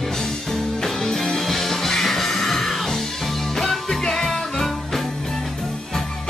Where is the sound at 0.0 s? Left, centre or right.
Centre.